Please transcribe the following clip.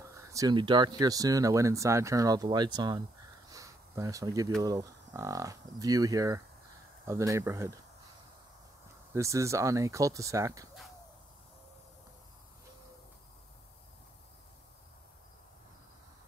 It's going to be dark here soon. I went inside, turned all the lights on. But I just want to give you a little view here of the neighborhood. This is on a cul-de-sac.